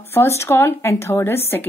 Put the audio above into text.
first call and third is second.